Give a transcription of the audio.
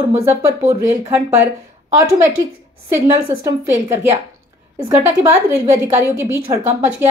मुजफ्फरपुर रेलखंड पर automatic signal system fail कर गया। इस घटना के बाद रेलवे अधिकारियों के बीच हड़कंप मच गया।